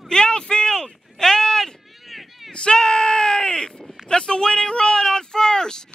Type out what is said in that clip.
The outfield, and save! That's the winning run on first.